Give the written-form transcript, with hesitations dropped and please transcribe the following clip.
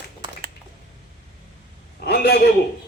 ಆಂಧ್ರಾಗ ಹೋಗು.